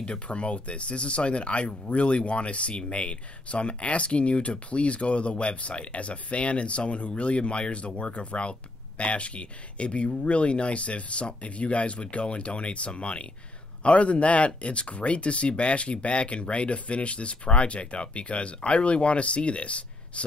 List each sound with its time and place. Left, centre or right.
0.0 s speech: left